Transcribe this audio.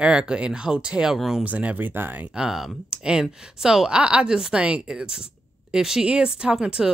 Erica in hotel rooms and everything. And so I just think it's, if she is talking to